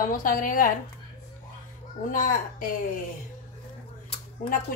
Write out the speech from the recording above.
Vamos a agregar una